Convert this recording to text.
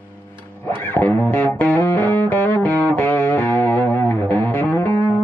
(no speech)